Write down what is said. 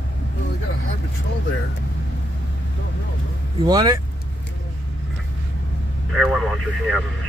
Well, they got a high patrol there. Don't know, bro. You want it? Air 1 launcher, can you have them?